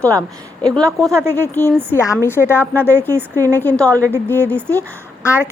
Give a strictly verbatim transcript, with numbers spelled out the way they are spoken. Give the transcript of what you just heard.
এগুলা কোথা থেকে কিনছি আমি সেটা আপনাদেরকে স্ক্রিনে কিন্তু অলরেডি দিয়ে দিছি। আর।